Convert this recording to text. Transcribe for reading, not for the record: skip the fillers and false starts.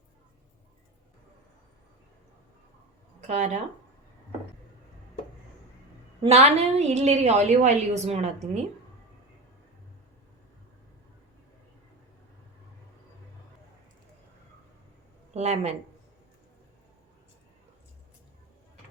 ಖಾರ. ನಾನು ಇಲ್ಲಿ ರೀ olive oil use ಮಾಡತ್ತೀನಿ. Lemon.